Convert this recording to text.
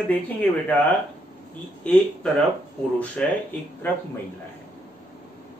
देखेंगे बेटा कि एक तरफ पुरुष है, एक तरफ महिला है।